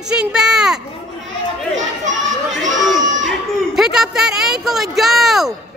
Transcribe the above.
Inching back. Pick up that ankle and go.